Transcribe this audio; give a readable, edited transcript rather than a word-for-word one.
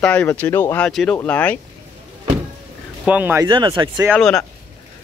Tay và hai chế độ lái. Khoang máy rất là sạch sẽ luôn ạ.